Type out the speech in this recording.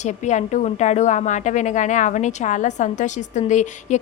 చెప్పి అంటూ ఉంటాడు. ఆ మాట వినగానే అవని చాలా సంతోషిస్తుంది.